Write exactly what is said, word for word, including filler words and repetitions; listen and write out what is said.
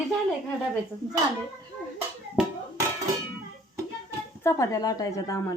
झालंय का डब्याचं? झाले. चपात्या लाटायच्यात आम्हाला.